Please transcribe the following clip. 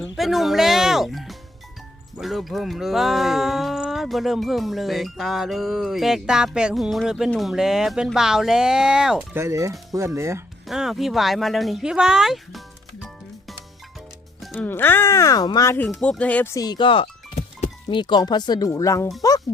เป็นหนุ่มแล้ว บ่เริ่มเพิ่มเลย ว้าดบ่เริ่มเพิ่มเลย แปลกตาเลย แปลกตาแปลกหูเลยเป็นหนุ่มแล้วเป็นบ่าวแล้ว ใช่เด้เพื่อนเด้ อ้าวพี่หวายมาแล้วนี่พี่หวายอ้าวมาถึงปุ๊บนะ FC ก็มีกล่องพัสดุลังบล็อก